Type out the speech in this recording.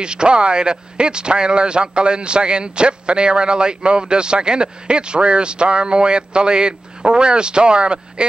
Stride. It's Tyler's Uncle in second. Tiffany in a late move to second. It's Rare Storm with the lead. Rare Storm.